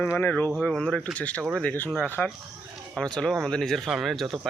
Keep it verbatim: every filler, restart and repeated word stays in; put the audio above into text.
মানে রোগ হবে বন্ধুরা, একটু চেষ্টা করবে দেখে শুনে রাখার। আমরা চলো আমাদের নিজের ফার্মের যত।